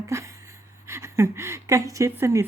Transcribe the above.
ใกล้ชิดสนิท